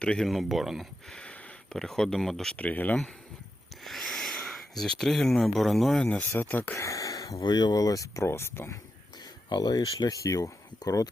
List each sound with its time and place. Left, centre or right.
0.0 s speech: centre
0.3 s speech: centre
1.1 s speech: centre
2.6 s speech: centre
3.8 s speech: centre
6.3 s speech: left
6.7 s a sound: left
7.4 s speech: left
9.5 s speech: left